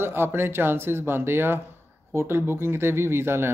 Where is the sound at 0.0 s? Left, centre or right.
Right.